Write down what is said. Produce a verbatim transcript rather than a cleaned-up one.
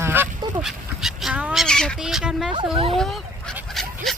เอาอย่าตีกันแม่สู